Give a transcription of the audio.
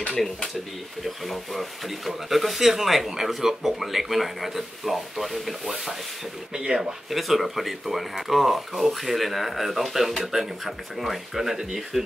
นิดนึงอาจจะดีเดี๋ยวขอลองตัวพอดีตัวกันแล้วก็เสื้อข้างในผมแอบรู้สึกว่าปกมันเล็กไปหน่อยนะจะลองตัวที่เป็น oversize ให้ดูไม่แย่ว่ะนี่เป็นสูทแบบพอดีตัวนะฮะก็โอเคเลยนะอาจจะต้องเติมเดี๋ยวเติมเข็มขัดไปสักหน่อยก็น่าจะดีขึ้น